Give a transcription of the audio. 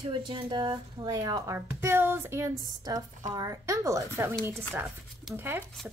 To agenda, lay out our bills and stuff our envelopes that we need to stuff. Okay, so.